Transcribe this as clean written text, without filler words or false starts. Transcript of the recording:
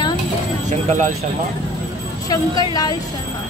Shankarlal Sharma. Shankarlal Sharma.